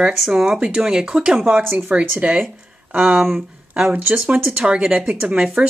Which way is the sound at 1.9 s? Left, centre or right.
Right.